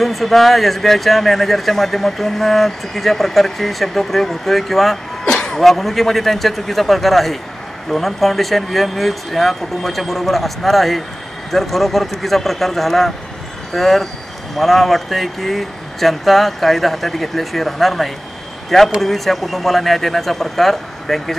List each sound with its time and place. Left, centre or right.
0.0 s speech: centre
5.2 s a sound: centre
5.6 s speech: centre